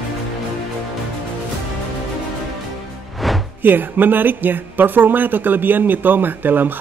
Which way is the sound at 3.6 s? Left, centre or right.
Right.